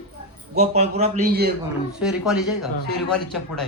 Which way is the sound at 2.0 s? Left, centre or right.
Centre.